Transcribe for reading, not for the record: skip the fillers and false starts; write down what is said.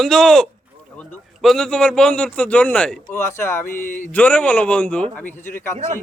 বন্ধু, বন্ধু, তোমার বন্ধুর তো জোর নাই। ও আচ্ছা, আমি জোরে বলো বন্ধু। আমি খিচুড়ি খাচ্ছি।